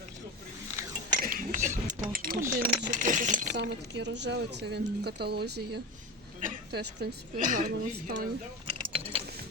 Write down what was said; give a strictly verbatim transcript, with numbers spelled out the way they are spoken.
Ось також. Подивимося, теж саме такий рожевий, це він в каталозі є. Теж, в принципі, в гарному стані.